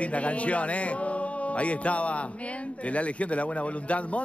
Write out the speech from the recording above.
Linda canción, ¿eh? Ahí estaba, de la Legión de la Buena Voluntad.